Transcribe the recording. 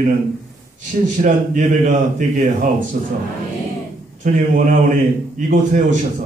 신실한 예배가 되게 하옵소서. 주님 원하오니 이곳에 오셔서.